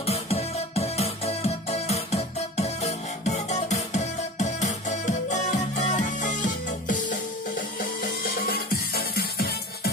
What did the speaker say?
(no speech)